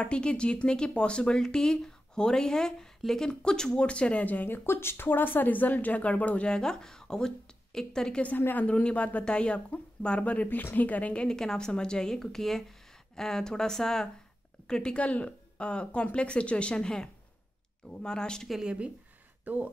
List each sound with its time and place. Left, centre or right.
0.0 s speech: left; by 3.3 s centre
3.3 s speech: centre
3.8 s speech: left
4.5 s speech: left
6.4 s a woman's voice: centre
8.5 s speech: left
10.5 s speech: left
10.9 s speech: left
11.2 s speech: centre
18.6 s speech: right
19.5 s speech: right